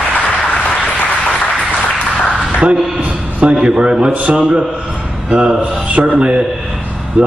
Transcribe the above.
Thank you very much, Sandra. Certainly the